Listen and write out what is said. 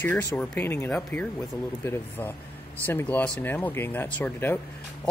Here, so we're painting it up here with a little bit of semi-gloss enamel, getting that sorted out.